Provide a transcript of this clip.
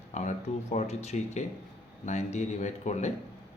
আমরা 243কে 9 দিয়ে ডিভাইড করলে।